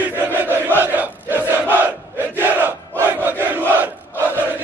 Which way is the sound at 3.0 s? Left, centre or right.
Right.